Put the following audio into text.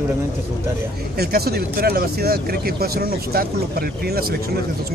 Libremente su tarea. El caso de Victoria Labastida, ¿cree que puede ser un obstáculo para el PRI en las elecciones del